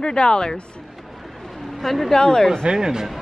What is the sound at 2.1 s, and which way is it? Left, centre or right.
Speech, centre.